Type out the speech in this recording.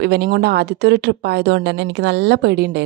ഇവനെയും കൊണ്ട് ആദ്യത്തെ ഒരു ട്രിപ്പ് ആയതുകൊണ്ട് തന്നെ എനിക്ക് നല്ല പേടിയുണ്ടായിരുന്നു.